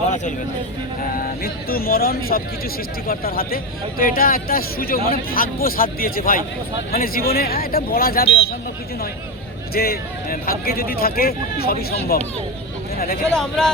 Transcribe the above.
বলা চলবে না। মৃত্যু মরণ সব কিছু সৃষ্টিকর্তার হাতে। তো এটা একটা সুযোগ, মানে ভাগ্য সাথ দিয়েছে ভাই, মানে জীবনে এটা বলা যাবে, অসম্ভব কিছু নয় যে ভাগ্যে যদি থাকে সবই সম্ভব। তাই না? দেখেন। আমরা।